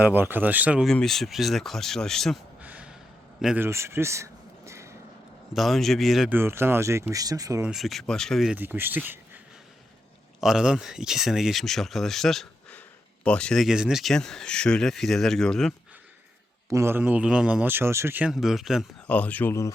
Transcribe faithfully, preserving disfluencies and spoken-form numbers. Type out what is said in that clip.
Merhaba arkadaşlar. Bugün bir sürprizle karşılaştım. Nedir o sürpriz? Daha önce bir yere böğürtlen ağacı ekmiştim. Sonra onu söküp başka bir yere dikmiştik. Aradan iki sene geçmiş arkadaşlar. Bahçede gezinirken şöyle fideler gördüm. Bunların ne olduğunu anlamaya çalışırken böğürtlen ağacı olduğunu